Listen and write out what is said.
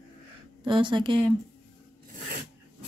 तो असं की.